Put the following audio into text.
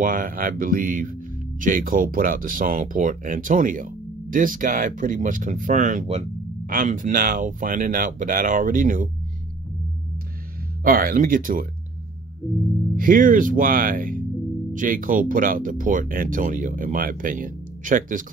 Why I believe J. Cole put out the song Port Antonio. This guy pretty much confirmed what I'm now finding out, but I already knew. All right, let me get to it. Here is why J. Cole put out the Port Antonio, in my opinion. Check this clip.